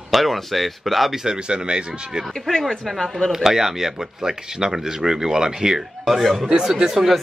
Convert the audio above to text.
I don't want to say it, but Abby said we sound amazing. She didn't. You're putting words in my mouth a little bit. I am, yeah, but like she's not going to disagree with me while I'm here. Audio. This one goes.